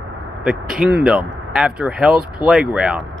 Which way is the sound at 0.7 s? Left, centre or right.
Centre.